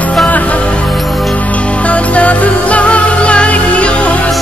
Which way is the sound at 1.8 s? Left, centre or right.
Left.